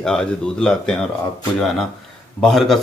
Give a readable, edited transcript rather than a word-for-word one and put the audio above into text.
आज दूध लाते हैं और आपको जो है ना बाहर का।